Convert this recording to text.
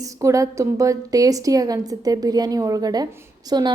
ಕೂಡ ತುಂಬ ಟೇಸ್ಟಿಯಾಗಿ ಅನಿಸುತ್ತೆ ಬಿರಿಯಾನಿ ಒಳಗಡೆ. ಸೊ ನಾವು.